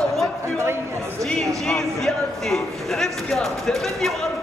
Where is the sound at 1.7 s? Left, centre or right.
Centre.